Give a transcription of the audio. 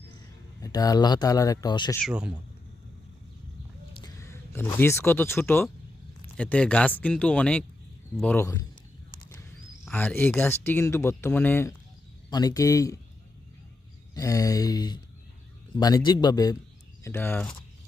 এটা আল্লাহ তাআলার একটা অশেষ রহমত। কারণ বীজ কত ছোট, এতে গাছ কিন্তু অনেক বড় হয়। আর এই গাছটি কিন্তু বর্তমানে অনেকেই এই বাণিজ্যিকভাবে এটা।